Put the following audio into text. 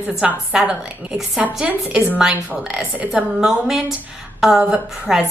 It's not settling. Acceptance is mindfulness. It's a moment of presence.